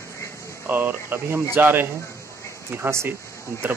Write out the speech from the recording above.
और अभी हम जा रहे हैं यहाँ से।